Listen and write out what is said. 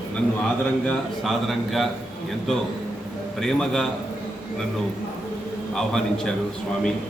నన్ను ఆదరంగా సాదరంగా ఎంతో ప్రేమగా నన్ను ఆహ్వానించారు స్వామి.